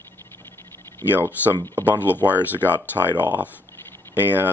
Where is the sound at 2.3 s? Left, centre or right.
Right.